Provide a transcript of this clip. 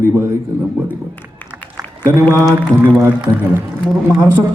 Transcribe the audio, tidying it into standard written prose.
Bye, कलम bye. धन्यवाद, धन्यवाद, धन्यवाद। महाराष्ट्र।